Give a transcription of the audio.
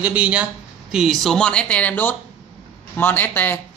Bi nhá. Thì số mol este đem đốt. Mol este.